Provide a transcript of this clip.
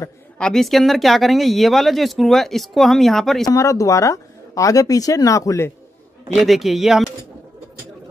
अब इसके अंदर क्या करेंगे, ये वाला जो स्क्रू है इसको हम यहाँ पर हमारा दोबारा आगे पीछे ना खुले। ये देखिए ये हम।